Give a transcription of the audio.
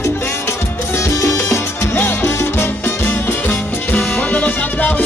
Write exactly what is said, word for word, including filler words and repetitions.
Fuerte los aplausos.